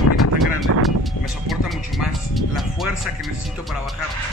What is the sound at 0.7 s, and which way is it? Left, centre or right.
Speech, right.